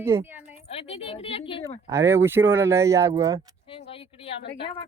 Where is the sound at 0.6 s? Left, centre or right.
Centre.